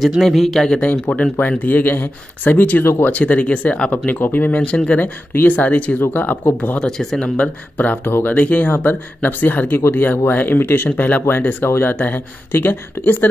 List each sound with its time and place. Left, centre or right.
0.2 s speech: centre
0.7 s speech: centre
1.6 s speech: left
2.8 s speech: left
3.1 s speech: left
4.6 s speech: centre
6.8 s speech: centre
7.7 s speech: left